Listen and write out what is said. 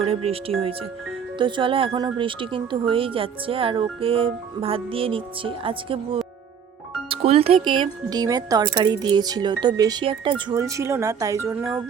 বৃষ্টি হয়েছে। তো চলো, এখনও বৃষ্টি কিন্তু হয়েই যাচ্ছে। আর ওকে ভাত দিয়ে নিচ্ছি। আজকে স্কুল থেকে ডিমের তরকারি দিয়েছিল, তো বেশি একটা ঝোল ছিল না, তাই জন্য।